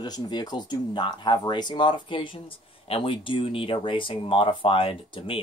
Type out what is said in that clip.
Edition vehicles do not have racing modifications, and we do need a racing modified Demeo.